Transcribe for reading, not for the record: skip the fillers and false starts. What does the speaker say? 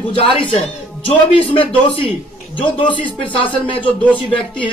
गुजारिश है, जो भी इसमें दोषी, जो दोषी इस प्रशासन में जो दोषी व्यक्ति है।